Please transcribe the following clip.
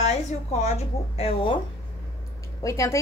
E o código é o 80.